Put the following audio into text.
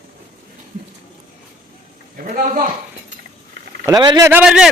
അതാ വരുന്നേ, അതാ വരുന്നേ.